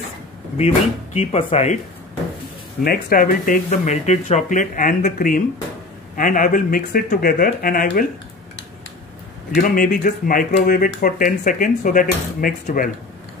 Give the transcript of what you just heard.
We will keep aside. Next, I will take the melted chocolate and the cream and I will mix it together, and I will, maybe just microwave it for 10 seconds so that it's mixed well.